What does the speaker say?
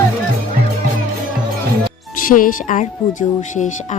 শেষ আর পুজোও শেষ।